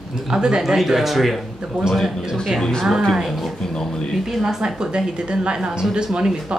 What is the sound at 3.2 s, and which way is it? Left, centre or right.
Speech, centre.